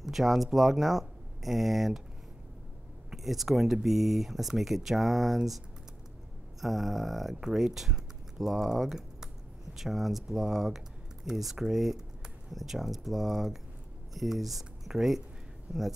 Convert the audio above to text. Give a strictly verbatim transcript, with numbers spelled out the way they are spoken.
John's blog now, and it's going to be, let's make it John's uh, great blog. John's blog is great. And John's blog is great. And let's